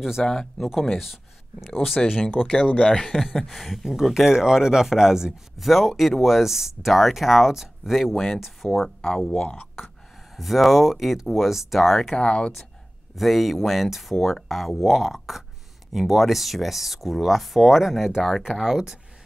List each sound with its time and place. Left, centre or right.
0.2 s speech: centre
2.0 s speech: centre
2.4 s speech: left
2.9 s speech: centre
3.2 s speech: centre
9.0 s speech: centre
10.3 s speech: centre
12.2 s speech: centre
13.1 s speech: centre